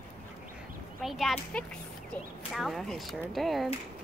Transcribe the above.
My dad fixed it. So. Yeah, he sure did.